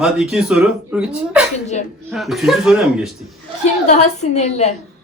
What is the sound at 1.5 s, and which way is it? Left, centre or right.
Speech, left.